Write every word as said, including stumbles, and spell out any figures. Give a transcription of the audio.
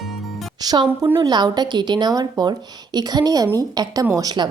সম্পূর্ণ লাউটা কেটে নেওয়ার পর এখানে আমি একটা মশলা।